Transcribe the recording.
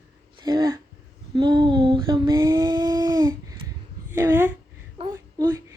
ใช่ปะโมโหค่ะแม่ ใช่ไหม อุ้ยอุ้ย